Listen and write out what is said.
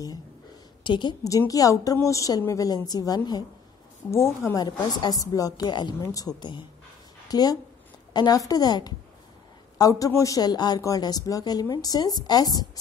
है, ठीक है। जिनकी outer most shell में वैलेंसी 1 है वो हमारे पास एस ब्लॉक के एलिमेंट्स होते हैं। Clear? And after that outermost shell are called S block element. Since S